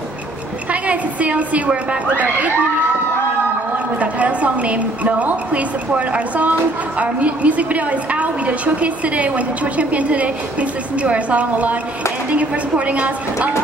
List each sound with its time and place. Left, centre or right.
0.7 s a woman's voice: right
4.0 s a woman's voice: right